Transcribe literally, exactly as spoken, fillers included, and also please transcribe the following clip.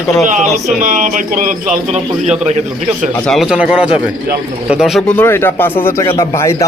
করার অপশন আছে। আলোচনা ভাই করার আলোচনা ইয়াতে রেখে দিলাম, ঠিক আছে? আচ্ছা, আলোচনা করা যাবে। জি, আলোচনা। তো দর্শক বন্ধুরা, এটা পাঁচ হাজার টাকা দাম ভাই। দাম।